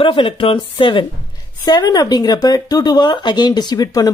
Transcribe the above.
Of electrons 7. 7 அப்படிங்கிறப்ப 2 2வா again distribute பண்ணும்.